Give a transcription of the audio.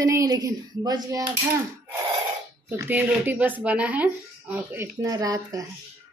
नहीं, लेकिन बच गया था तो 3 रोटी बस बना है और इतना रात का है।